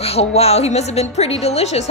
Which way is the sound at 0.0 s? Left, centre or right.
Left.